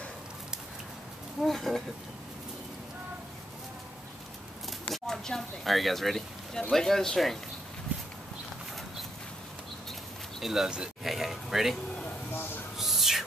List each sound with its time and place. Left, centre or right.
1.4 s speech: centre
4.9 s a sound: centre
6.7 s speech: centre
10.4 s speech: centre
12.3 s a sound: left
12.7 s music: centre